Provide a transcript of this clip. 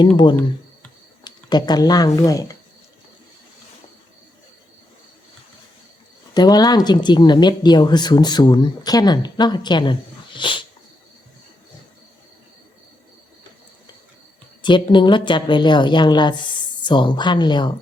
นบน แต่กันล่างด้วย แต่ว่าล่างจริงๆนะเม็ดเดียวคือ 00 แค่นั้น ลาวแค่นั้น 71 ลาวจัดไว้แล้ว อย่างละ 2,000 แล้ว